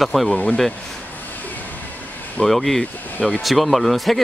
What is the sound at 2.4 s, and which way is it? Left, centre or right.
Speech, centre.